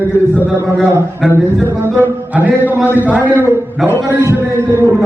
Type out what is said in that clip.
ఈ సందర్భంగా నన్న వెహ్చే మంతోన్. అనేక మంది కాండిరు నౌకరీ సెల్లే ఇంతకు.